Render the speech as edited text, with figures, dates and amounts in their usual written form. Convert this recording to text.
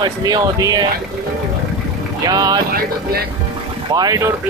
मछलियाँ होती हैं यहाँ आज वाइट और।